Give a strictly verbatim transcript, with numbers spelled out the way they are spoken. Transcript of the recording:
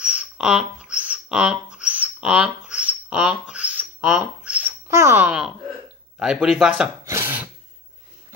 Aí pou li fas.